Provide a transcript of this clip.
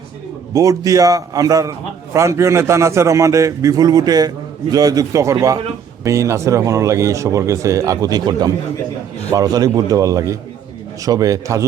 Vote দিয়া আমরা প্রাণপ্রিয় নেতা নাসের রহমানরে বিপুল ভোটে জয়যুক্ত করবা। আমি নাসের রহমানের লাগি সবর কাছে আকুতি করতাম 12 তারিখ ভোট দেওয়ার লাগি। সবে।